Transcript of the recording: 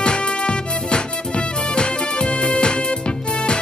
(no speech)